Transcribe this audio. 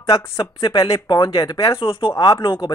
तक सबसे पहले पहुंच जाए। तो प्यारे दोस्तों, आप लोगों को।